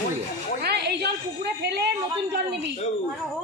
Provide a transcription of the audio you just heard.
হ্যাঁ, এই জল পুকুরে ফেলে নতুন জল নিবি।